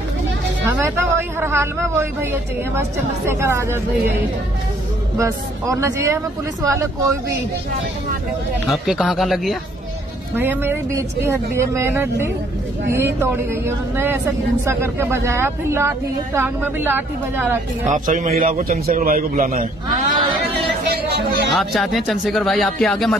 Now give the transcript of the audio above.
हमें तो वही हर हाल में वही भैया चाहिए, बस चंद्रशेखर आजाद भैया ही, बस, और न चाहिए हमें पुलिस वाले कोई भी। आपके कहाँ कहाँ लगी है? भैया मेरी बीच की हड्डी है, मेन हड्डी ये तोड़ी गई है, उन्होंने ऐसे घूसा करके बजाया, फिर लाठी, टांग में भी लाठी बजा रखी है। आप सभी महिलाओं को चंद्रशेखर भाई को बुलाना है। आप चाहते हैं चंद्रशेखर भाई आपके आगे?